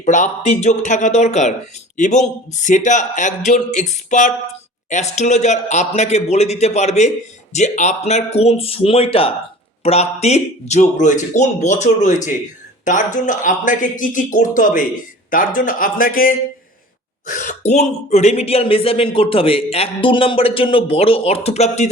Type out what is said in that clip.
প্রাপ্তির যোগ থাকা দরকার এবং সেটা একজন এক্সপার্ট অ্যাস্ট্রোলজার আপনাকে বলে দিতে পারবে যে আপনার কোন সময়টা প্রাপ্তির যোগ রয়েছে, কোন বছর রয়েছে, তার জন্য আপনাকে কি কি করতে হবে, তার জন্য আপনাকে কোন রেমিডিয়াল মেজারমেন্ট করতে হবে। 1-2 নম্বরের জন্য বড় অর্থপ্রাপ্তি।